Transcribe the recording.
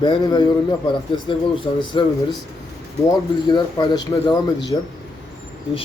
Beğeni ve yorum yaparak destek olursanız seviniriz. Doğal bilgiler paylaşmaya devam edeceğim.